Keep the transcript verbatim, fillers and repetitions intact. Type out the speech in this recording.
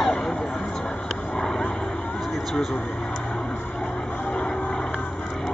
Das geht zu so.